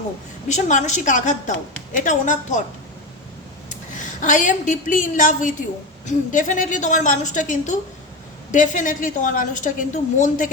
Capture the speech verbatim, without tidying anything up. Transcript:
ভীষণ মানসিক আঘাত দাও, এটা ওনার thought. I am deeply in love with you. Definitely তোমার মানুষটা কিন্তু ডেফিনেটলি তোমার মানুষটা কিন্তু মন থেকে।